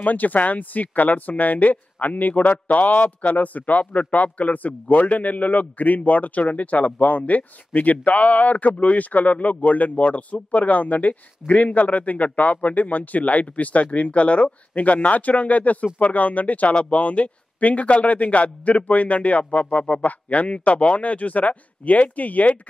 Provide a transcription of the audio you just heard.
మంచి fancy colours ఉన్నాయండి. అన్ని కూడా top colours, top లో top colours. Golden ఎల్లోలో green border చూడండి, చాలా బాగుంది. మీకు dark bluish colour లో golden border super గా ఉందండి. గ్రీన్ కలర్ అయితే ఇంకా టాప్ అండి, మంచి లైట్ పిస్తా గ్రీన్ కలర్. ఇంకా నాచు రంగు అయితే సూపర్ గా ఉందండి, చాలా బాగుంది. పింక్ కలర్ అయితే ఇంకా అద్దరిపోయిందండి. అబ్బాబ్బాబ్బా ఎంత బాగున్నాయో చూసారా. 8కి 8.